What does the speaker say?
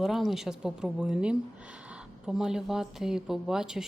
Зараз попробую ним помалювати, побачу.